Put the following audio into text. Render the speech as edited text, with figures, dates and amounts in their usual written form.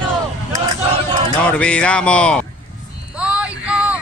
No olvidamos.